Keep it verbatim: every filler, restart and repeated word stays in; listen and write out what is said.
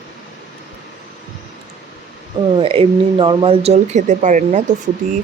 এমনি নর্মাল জল খেতে পারেন না, তো ফুটিয়ে।